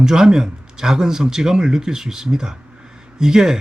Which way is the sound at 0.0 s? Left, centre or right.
Centre.